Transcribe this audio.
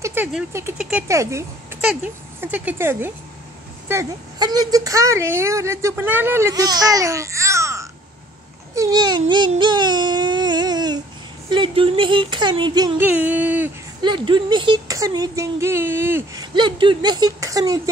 लड्डू खा रहे हो, लड्डू बना लो, लड्डू खा लो। लड्डू नहीं खाने देंगे, लड्डू नहीं खाने देंगे, लड्डू नहीं खाने।